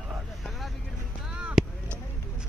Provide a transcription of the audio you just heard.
तगड़ा विकेट मिलता।